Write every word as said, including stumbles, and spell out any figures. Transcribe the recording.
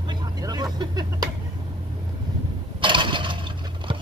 Tira, boss.